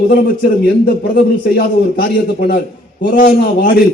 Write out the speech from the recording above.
முதலமைச்சரும் எந்த பிரதமரும் செய்யாத ஒரு காரியத்தை பண்ணார். கொரோனா வார்டில்.